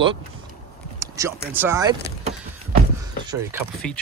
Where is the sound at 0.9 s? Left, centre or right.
Centre.